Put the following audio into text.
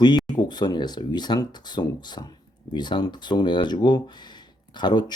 V곡선이라서 위상특성 곡선. 위상특성을 해가지고 가로축.